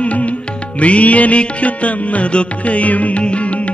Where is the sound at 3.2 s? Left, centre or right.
Left.